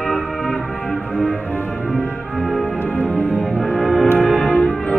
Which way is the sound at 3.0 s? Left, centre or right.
Left.